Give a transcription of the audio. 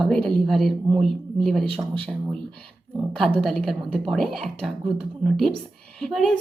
হবে। এটা লিভারের সমস্যার মূল খাদ্য তালিকার মধ্যে পড়ে একটা গুরুত্বপূর্ণ টিপস। লিভারের।